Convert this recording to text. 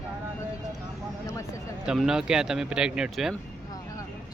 નમસ્તે સર. તમને ક્યાં, તમે પ્રેગ્નેન્ટ છો એમ? હા.